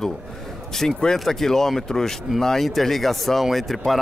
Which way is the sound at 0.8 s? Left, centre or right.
Centre.